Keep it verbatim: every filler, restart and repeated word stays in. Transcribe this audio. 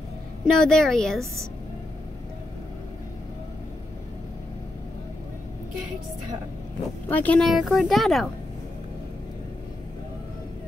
No, there he is. Gangsta. Why can't I record Dado?